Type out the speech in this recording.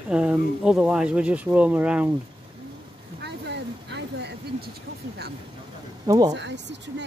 Otherwise we just roam around. I've a vintage coffee van. A what? So I Citroen.